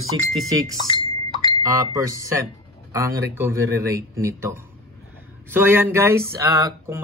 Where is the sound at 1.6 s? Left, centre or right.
Centre.